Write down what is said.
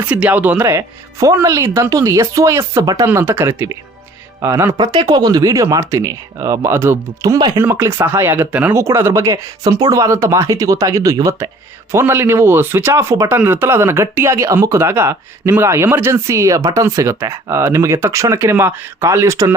ಯಾವುದು ಅಂದರೆ, ಫೋನ್ನಲ್ಲಿ ಇದ್ದಂಥ ಒಂದು SOS button ಅಂತ ಕರಿತೀವಿ. ನಾನು ಪ್ರತ್ಯೇಕವಾಗಿ ಒಂದು ವಿಡಿಯೋ ಮಾಡ್ತೀನಿ. ಅದು ತುಂಬ ಹೆಣ್ಮಕ್ಳಿಗೆ ಸಹಾಯ ಆಗುತ್ತೆ. ನನಗೂ ಕೂಡ ಅದ್ರ ಬಗ್ಗೆ ಸಂಪೂರ್ಣವಾದಂಥ ಮಾಹಿತಿ ಗೊತ್ತಾಗಿದ್ದು ಇವತ್ತೇ. ಫೋನ್ನಲ್ಲಿ ನೀವು switch off button ಇರುತ್ತಲ್ಲ, ಅದನ್ನು ಗಟ್ಟಿಯಾಗಿ ಅಮುಕಿದಾಗ ನಿಮಗೆ ಆ ಎಮರ್ಜೆನ್ಸಿ ಬಟನ್ ಸಿಗುತ್ತೆ. ನಿಮಗೆ ತಕ್ಷಣಕ್ಕೆ ನಿಮ್ಮ ಕಾಲ್ ಲಿಸ್ಟನ್ನು.